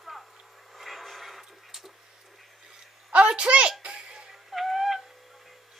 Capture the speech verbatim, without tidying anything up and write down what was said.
Oh, a trick!